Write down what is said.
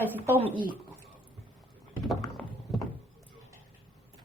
สิต้มอีก